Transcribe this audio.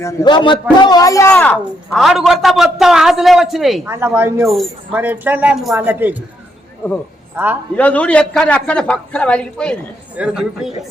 ఇగో మొత్తం అయ్యా ఆడు కొడతా మొత్తం ఆదులే వచ్చినాయి. అలా వాడినావు మరి ఎట్లా నువ్వు వాళ్ళకి? ఇగో చూడు, ఎక్కడ అక్కడ పక్కన వలిగిపోయింది. చూపి.